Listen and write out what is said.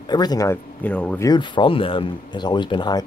Everything I've, you know, reviewed from them has always been high